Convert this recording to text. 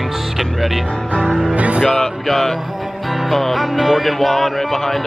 Getting ready. We got Morgan Wallen right behind.